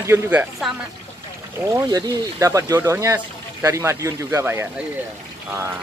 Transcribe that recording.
Madiun juga? Sama. Oh, jadi dapat jodohnya dari Madiun juga, Pak ya? Iya. Ah.